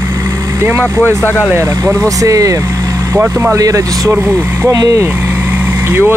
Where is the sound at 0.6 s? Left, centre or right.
Right.